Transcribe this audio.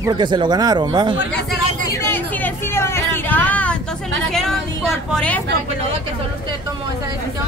Porque se lo ganaron, ¿va? Porque si decide van a decir, ah, entonces lo hicieron por esto. Para que no diga que solo usted tomó esa decisión.